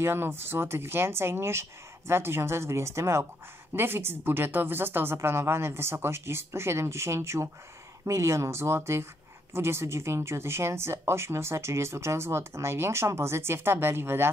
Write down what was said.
Milionów złotych więcej niż w 2020 roku. Deficyt budżetowy został zaplanowany w wysokości 170 milionów złotych 29 833 zł. Największą pozycję w tabeli wydatków.